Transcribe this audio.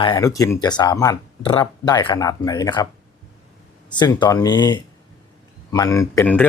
ายอนุทินจะสามารถรับได้ขนาดไหนนะครับ ซึ่งตอนนี้ มันเป็นเรื่อ